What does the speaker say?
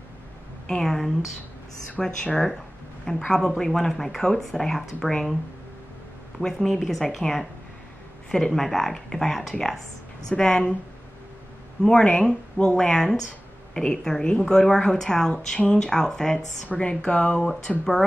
And sweatshirt, and probably one of my coats that I have to bring with me because I can't fit it in my bag if I had to guess. So then morning, we'll land at 8:30. We'll go to our hotel, change outfits. We're gonna go to